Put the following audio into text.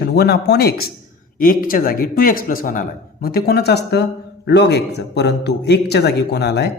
One upon x, एक्सच्या जागी to x plus one आलाय. मग ते कोणाचं असतं? लॉग एक्सचं. परंतु एक्सच्या जागी कोण आलाय?